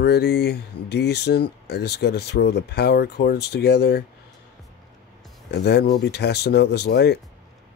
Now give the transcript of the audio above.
Pretty decent. I just got to throw the power cords together, and then we'll be testing out this light.